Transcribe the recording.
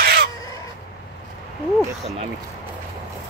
Uf. Mami.